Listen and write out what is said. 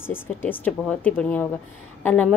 इसका टेस्ट बहुत ही बढ़िया होगा। और नमक।